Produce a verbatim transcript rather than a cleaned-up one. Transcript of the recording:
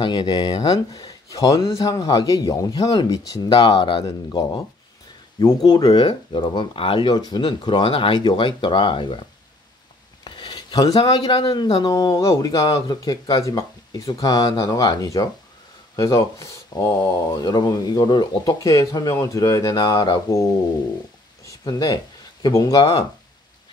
대한 현상학에 영향을 미친다라는 거, 요거를 여러분 알려주는 그러한 아이디어가 있더라 이거야. 현상학이라는 단어가 우리가 그렇게까지 막 익숙한 단어가 아니죠. 그래서 어 여러분 이거를 어떻게 설명을 드려야 되나라고 싶은데, 그게 뭔가.